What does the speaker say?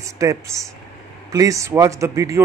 Steps. Please watch the video.